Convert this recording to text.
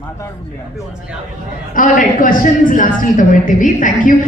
All right, questions last ಅಲ್ಲಿ ತಗೊಳ್ತೀವಿ. Thank you.